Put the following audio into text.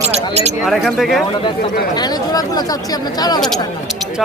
আর এখান থেকে? এখানে জোড়াগুলো চাচ্ছি আপনার 4000 টাকা।